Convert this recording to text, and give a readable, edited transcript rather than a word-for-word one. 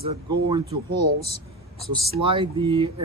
That go into holes. So slide the